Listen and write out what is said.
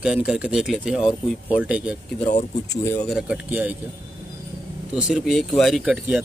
Scan करके देख लेते हैं और कोई फॉल्ट है क्या, किधर और कुछ चूहे वगैरह कट किया है क्या। तो सिर्फ एक वायर ही कट किया।